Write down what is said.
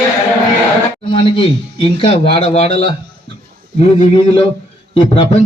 కార్యక్రమానికి ఇంకా వాడవాడల వీధి వీధిలో ఈ ప్రపంచ.